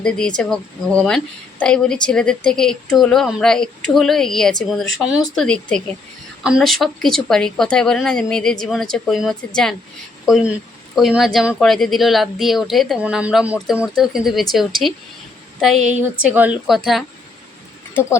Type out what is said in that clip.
দিয়েছে ভগবান। তাই বলি ছেলেদের থেকে একটু হলেও আমরা একটু হলেও এগিয়ে আছি বন্ধুরা, সমস্ত দিক থেকে। আমরা সব কিছু পারি। কথায় বলে না যে মেয়েদের জীবন হচ্ছে কই মাছের জান, কই কই মাছ যেমন কড়াইতে দিলেও লাফ দিয়ে ওঠে, তেমন আমরা মরতে মরতেও কিন্তু বেঁচে উঠি। তাই এই হচ্ছে কথা। তো।